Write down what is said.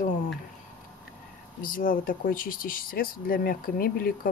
Взяла вот такое чистящее средство для мягкой мебели.